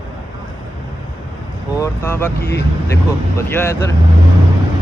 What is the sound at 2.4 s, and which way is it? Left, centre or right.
Speech, left.